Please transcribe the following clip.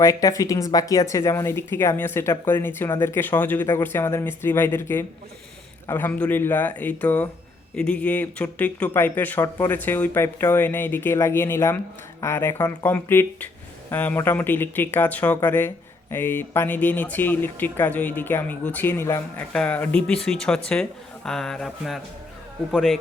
কয়েকটা ফিটিংস বাকি আছে, যেমন এদিক থেকে আমিও সেট আপ করে নিচ্ছি, ওনাদেরকে সহযোগিতা করছি আমাদের মিস্ত্রি ভাইদেরকে। আলহামদুলিল্লাহ। এই তো এদিকে ছোট্ট একটু পাইপের শর্ট পড়েছে, ওই পাইপটাও এনে এদিকে লাগিয়ে নিলাম। আর এখন কমপ্লিট মোটামুটি ইলেকট্রিক কাজ সহকারে এই পানি দিয়ে নিচ্ছি। ইলেকট্রিক কাজ ওইদিকে আমি গুছিয়ে নিলাম। একটা ডিপি সুইচ হচ্ছে, আর আপনার উপরে।